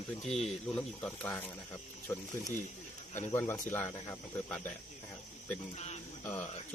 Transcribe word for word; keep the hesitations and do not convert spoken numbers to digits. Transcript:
พื้นที่ลุ่มน้ำอิงตอนกลางนะครับชนพื้นที่อนุวัฒน์วังศิลานะครับอำเภอป่าแดดนะครับเป็น